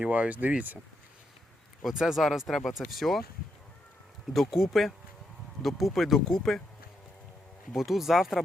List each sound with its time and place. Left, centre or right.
0.0 s speech: right
1.8 s speech: centre
4.4 s speech: centre
7.8 s speech: centre